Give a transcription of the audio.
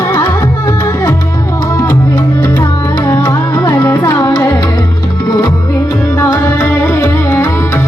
Govinda Govinda.